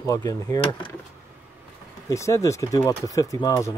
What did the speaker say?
Plug in here. They said this could do up to 50 miles an